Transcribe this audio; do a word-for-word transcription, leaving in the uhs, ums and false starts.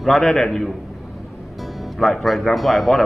Rather than you, like for example, I bought a